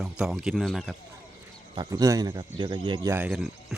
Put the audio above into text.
ลองตองกินนะครับ ปักเหนื่อยนะครับ เดี๋ยวก็แยกย้ายกัน